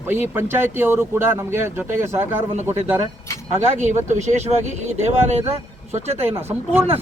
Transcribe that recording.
ಈ ಪಂಚಾಯಿತಿಯವರು ಕೂಡ ನಮಗೆ ಜೊತೆಗೆ ಸಹಕಾರವನ್ನು ಕೊಟ್ಟಿದ್ದಾರೆ. ಹಾಗಾಗಿ ಇವತ್ತು ವಿಶೇಷವಾಗಿ ಈ ದೇವಾಲಯದ ಸ್ವಚ್ಛತೆಯನ್ನು ಸಂಪೂರ್ಣ.